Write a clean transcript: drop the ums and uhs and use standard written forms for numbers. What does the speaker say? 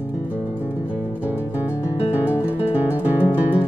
(no speech)